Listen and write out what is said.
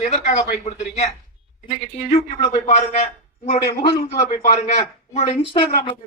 எதற்காக பயன்படுத்துறீங்க? இன்னைக்கு நீங்க யூடியூப்ல போய் பாருங்க, உங்களுடைய முகநூல்களை போய் பாருங்க, உங்களுடைய இன்ஸ்டாகிராம்ல போய்.